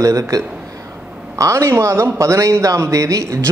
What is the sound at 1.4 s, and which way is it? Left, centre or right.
Speech, right.